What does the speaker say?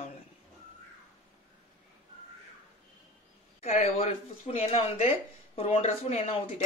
ஒரு ஸ்பூன் எண்ணெய் வந்து ஒரு 1.5 ஸ்பூன் எண்ணெய் ஊற்றிட்டேன்.